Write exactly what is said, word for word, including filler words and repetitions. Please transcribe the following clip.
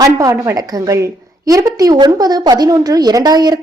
அன்பான வணக்கங்கள். இருபத்தி ஒன்பது பதினொன்று இரண்டாயிரத்தி.